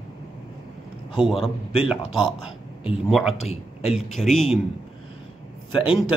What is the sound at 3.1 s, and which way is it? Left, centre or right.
Speech, centre.